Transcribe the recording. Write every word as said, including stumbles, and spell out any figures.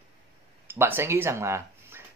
Bạn sẽ nghĩ rằng là.